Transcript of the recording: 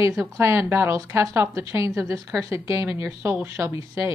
Of clan battles, cast off the chains of this cursed game, and your souls shall be saved.